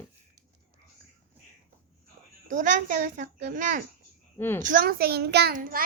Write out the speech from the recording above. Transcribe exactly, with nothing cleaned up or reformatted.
노란색을 섞으면 응. 주황색이니까.